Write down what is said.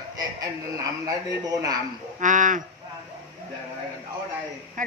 Em nằm đây đi bộ nằm. À. Giờ đổ ở đây.